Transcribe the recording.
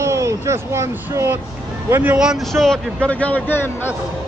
Oh, just one short. When you're one short, you've got to go again. That's